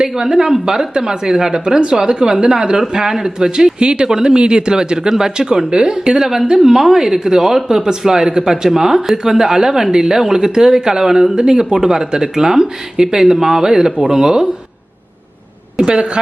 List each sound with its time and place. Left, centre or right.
0.0 s speech: centre
15.8 s a woman's voice: centre